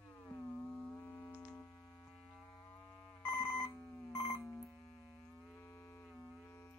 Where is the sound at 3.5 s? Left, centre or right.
Centre.